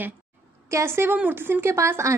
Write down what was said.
कैसे वो मुर्तसिम के पास आने।